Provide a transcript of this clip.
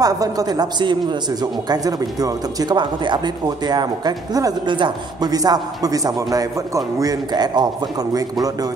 Bạn vẫn có thể lắp sim sử dụng một cách rất là bình thường, thậm chí các bạn có thể update OTA một cách rất là đơn giản. Bởi vì sao? Bởi vì sản phẩm này vẫn còn nguyên cái add-on, vẫn còn nguyên cái bootloader.